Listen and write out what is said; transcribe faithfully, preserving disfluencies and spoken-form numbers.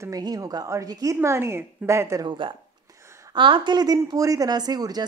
में ही होगा और यकीन मानिए बेहतर होगा। आपके लिए दिन पूरी तरह से ऊर्जा।